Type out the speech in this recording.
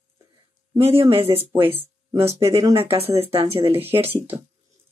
Medio mes después, me hospedé en una casa de estancia del ejército.